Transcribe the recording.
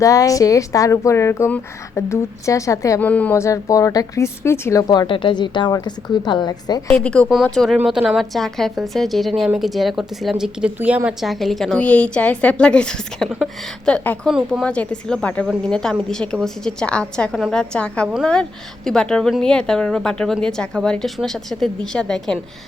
শেষ, তার উপর এরকম দুধ চা সাথে এমন মজার পরোটা, ক্রিস্পি ছিল পরোটাটা, যেটা আমার কাছে খুবই ভালো লাগছে। এদিকে উপমা চোরের মতন আমার চা খায় ফেলছে, যেটা নিয়ে আমি ওকে জেরা করতেছিলাম যে কিরে তুই আমার চা খেলি কেন, তুই এই চায়ে স্যাপ লাগাইছিস কেন? তো এখন উপমা যাইতেছিল বাটার বান কিনে, তো আমি দিশাকে বলছি যে চা আচ্ছা এখন আমরা চা খাবো না, আর তুই বাটার বান নিয়ে আয়, তারপর আমরা বাটার বান দিয়ে চা খাবো। আর এটা শোনার সাথে সাথে দিশা দেখেন।